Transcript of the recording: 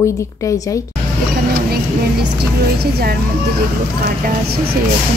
ওই দিকটায় যাই। এখানে অনেক লিপস্টিক রয়েছে, যার মধ্যে যেগুলো কাটা আছে সেই রকম।